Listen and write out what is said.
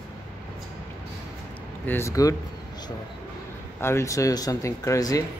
This is good. So I will show you something crazy.